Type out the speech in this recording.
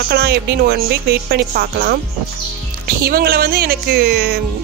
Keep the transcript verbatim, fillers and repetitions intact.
பார்க்கலாம் எப்படின்னு one week wait பண்ணி பார்க்கலாம். இவங்களை வந்து எனக்கு.